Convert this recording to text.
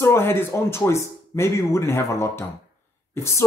Cyril had his own choice, maybe we wouldn't have a lockdown. If Cyril